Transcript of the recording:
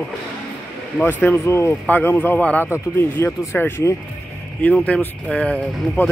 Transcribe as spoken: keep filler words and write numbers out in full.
Nós temos o, pagamos alvará, tá tudo em dia, tudo certinho. E não temos, é, não podemos.